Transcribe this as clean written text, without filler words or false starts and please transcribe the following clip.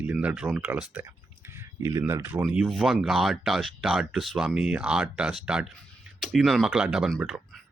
ಇಲ್ಲಿಂದ ಡ್ರೋನ್ ಕಳಿಸ್ದೆ. ಇಲ್ಲಿಂದ ಡ್ರೋನ್. ಇವಾಗ ಆಟ ಸ್ಟಾರ್ಟ್ ಸ್ವಾಮಿ, ಆಟ ಸ್ಟಾರ್ಟ್. ಈಗ ನನ್ನ ಮಕ್ಕಳು ಅಡ್ಡ ಬಂದುಬಿಟ್ರು.